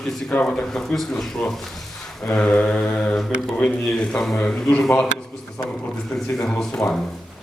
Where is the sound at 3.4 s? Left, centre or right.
Centre.